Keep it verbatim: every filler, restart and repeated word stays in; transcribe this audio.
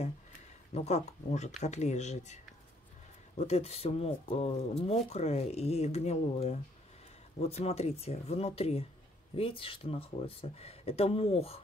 Ну как может каттлея жить? Вот это все мок- мокрое и гнилое. Вот смотрите, внутри, видите, что находится? Это мох.